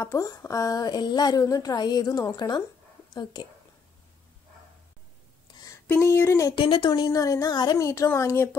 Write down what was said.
അപ്പോൾ എല്ലാവരും ഒന്ന് ട്രൈ ചെയ്ത് നോക്കണം. ഓക്കെ, പിന്നെ ഈ ഒരു നെറ്റിന്റെ തുണി എന്ന് പറയുന്ന അര മീറ്റർ വാങ്ങിയപ്പോൾ